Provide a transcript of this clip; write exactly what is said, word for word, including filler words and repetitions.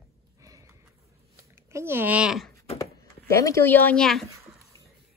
Cả nhà, để mới chui vô nha.